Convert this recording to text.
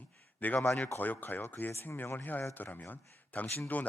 내가 만일 거역하여 그의 생명을 해하였더라면 당신도